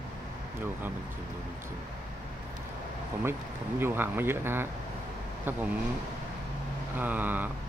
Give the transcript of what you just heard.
ดูครับมันกินดูมันกิน ผมอยู่ห่างไม่เยอะนะฮะ ถ้าผม